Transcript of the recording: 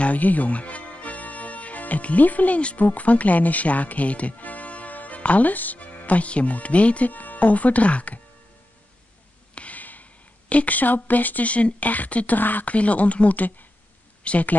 Luie jongen. Het lievelingsboek van kleine Sjaak heette Alles wat je moet weten over draken. Ik zou best eens een echte draak willen ontmoeten, zei